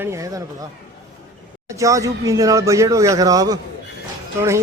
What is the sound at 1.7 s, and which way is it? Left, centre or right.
A man's voice, centre.